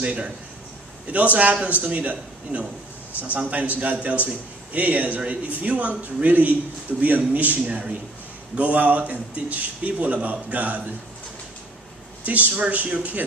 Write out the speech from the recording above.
Later. It also happens to me that, sometimes God tells me, hey Ezra, if you want really to be a missionary, go out and teach people about God. Teach first your kids.